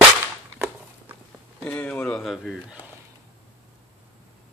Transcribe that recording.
And what do I have here?